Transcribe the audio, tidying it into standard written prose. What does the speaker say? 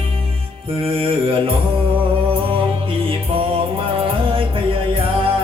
เพื่อน้องพี่ปองไม้พยายา